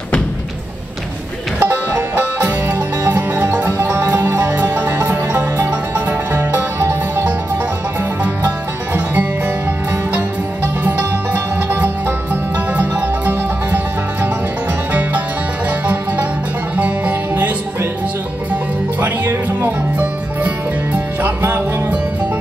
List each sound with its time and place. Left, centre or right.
1.6 s music: right
4.6 s music: right
8.2 s music: right
10.6 s music: right
12.5 s music: right
14.9 s music: right
16.7 s music: right
18.9 s music: right